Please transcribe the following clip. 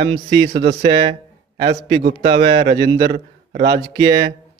MC सदस्य SP Gupta व राजेंद्र राजकीय।